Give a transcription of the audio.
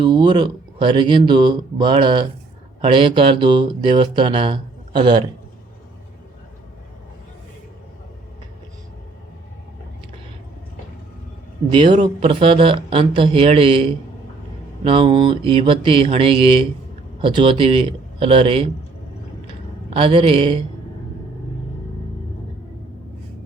ಊರು ಹೊರಗಿಂದು ಬಹಳ ಹಳೆಯ ಕಾಲದ್ದು ದೇವಸ್ಥಾನ ಅದ ರೀ. ದೇವರು ಪ್ರಸಾದ ಅಂತ ಹೇಳಿ ನಾವು ಈ ಬತ್ತಿ ಹಣೆಗೆ ಹಚ್ಕೋತೀವಿ ಅಲ್ಲ ರೀ. ಆದರೆ.